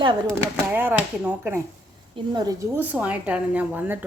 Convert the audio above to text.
എല്ലാവരും ഒന്ന് തയ്യാറാക്കി നോക്കണേ. ഇന്നൊരു ജ്യൂസുമായിട്ടാണ് ഞാൻ വന്നിട്ടുള്ളത്.